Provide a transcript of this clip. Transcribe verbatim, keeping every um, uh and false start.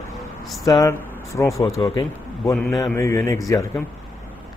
Start from photo کەین. بۆ نمونە ئەمە وێنەیەک زیاد بکەم.